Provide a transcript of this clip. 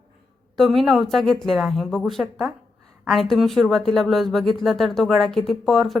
तो मी 9चा घेतलेला आहे, बघू शकता. आणि तुम्ही सुरुवातीला ब्लाऊज बघितला तर तो गळा किती परफेक्ट.